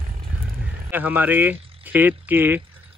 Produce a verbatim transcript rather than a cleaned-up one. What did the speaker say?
हमारे खेत के।